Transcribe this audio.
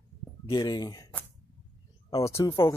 I was too focused.